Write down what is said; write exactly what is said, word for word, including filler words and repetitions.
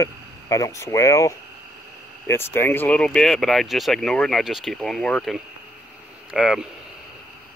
I don't swell. It stings a little bit, but I just ignore it and I just keep on working. Um,